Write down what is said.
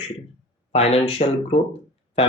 Financial growth.